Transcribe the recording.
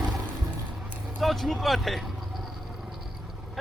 저 죽을 것 같아.